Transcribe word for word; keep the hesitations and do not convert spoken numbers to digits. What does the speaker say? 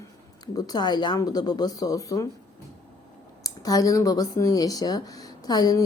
Bu Taylan, bu da babası olsun. Taylan'ın babasının yaşı. Taylan'ın